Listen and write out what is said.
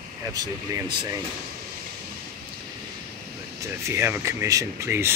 Absolutely insane. But if you have a commission, please